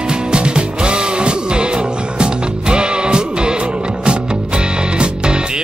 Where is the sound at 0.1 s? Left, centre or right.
Right.